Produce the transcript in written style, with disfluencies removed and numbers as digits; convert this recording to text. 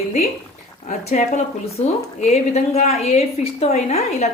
చేపల పులుసు ఏ విధంగా ఏ ఫిష్తో అయినా ఇలా.